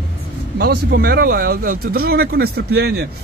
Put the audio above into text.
Malo si pomerala, jel te držalo neko nestrpljenje?